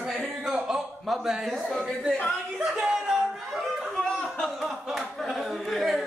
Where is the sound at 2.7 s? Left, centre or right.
Centre.